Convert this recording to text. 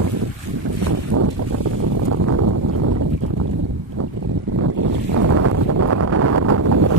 (no speech)